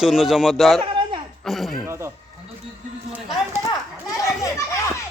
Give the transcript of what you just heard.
Chunnu Jomaddar.